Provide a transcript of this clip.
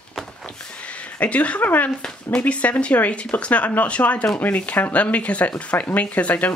I do have around maybe 70 or 80 books now. I'm not sure. I don't really count them because that would frighten me because I don't